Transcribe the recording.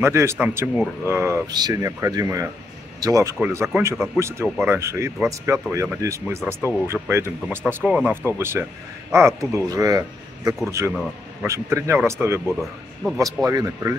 Надеюсь, там Тимур все необходимые дела в школе закончит, отпустит его пораньше. И 25-го, я надеюсь, мы из Ростова уже поедем до Мостовского на автобусе, а оттуда уже до Курджинова. В общем, 3 дня в Ростове буду. Ну, 2,5.